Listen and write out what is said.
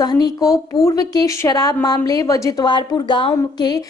सहनी को पूर्व के शराब मामले व जितवारपुर गांव के